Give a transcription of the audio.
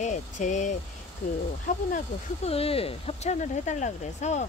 제 그 화분하고 흙을 협찬을 해달라 그래서.